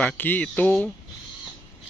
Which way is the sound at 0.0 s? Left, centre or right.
Left.